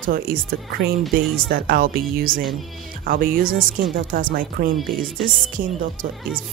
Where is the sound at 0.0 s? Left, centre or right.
Right.